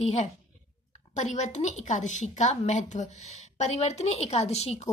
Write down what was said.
है। परिवर्तनी एकादशी का महत्व। परिवर्तनी एकादशी को